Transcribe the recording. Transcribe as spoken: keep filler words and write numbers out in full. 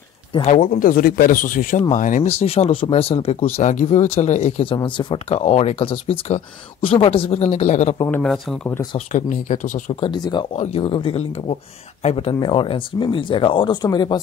Hi, welcome to Exotic Pet Association. My name is Nishant. दोस्तों मेरे channel पे कुछ गिव अवे चल रहा है, एक है जर्मन शेफर्ड का और एक कल्चर स्पिट्ज का। उसमें पार्टिसिपेट करने के लिए अगर आप लोगों ने मेरा चैनल को अभी तक सब्सक्राइब नहीं किया तो सब्सक्राइब कर दीजिएगा और गिव अवे का लिंक आपको आई बटन में और एंड स्क्रीन में मिल जाएगा। और दोस्तों मेरे पास।